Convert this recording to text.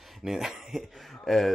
Niin.